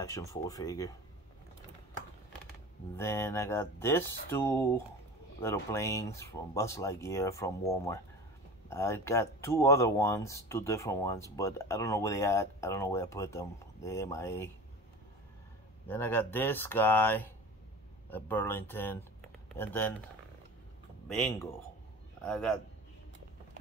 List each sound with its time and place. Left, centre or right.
0.0 s speech: centre
3.0 s speech: centre
15.9 s speech: centre
22.2 s speech: centre